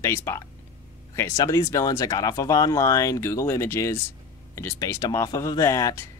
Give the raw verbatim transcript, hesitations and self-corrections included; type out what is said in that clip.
Basebot. Okay, some of these villains I got off of online, Google Images, and just based them off of that.